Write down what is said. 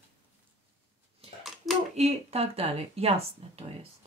No i tak dalej. Jasne to jest.